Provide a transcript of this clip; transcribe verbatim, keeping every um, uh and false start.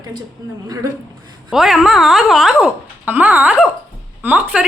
చెప్తుంది. ఓయ్ అమ్మ, ఆగు ఆగు అమ్మ, ఆగు అమ్మ ఒకసారి.